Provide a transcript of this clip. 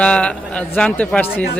জানতে পারছি যে।